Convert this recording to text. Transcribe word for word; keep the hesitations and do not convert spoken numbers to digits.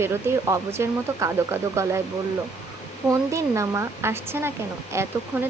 বেরোতেই অবুঝের মতো কাঁদো কাঁদো গলায় বলল, ফোন দিন না মা, আসছে না কেন? এতক্ষণে।